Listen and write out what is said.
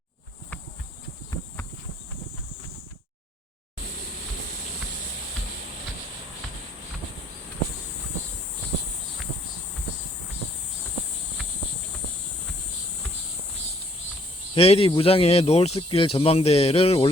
해리 무장애 노을숲길 전망대를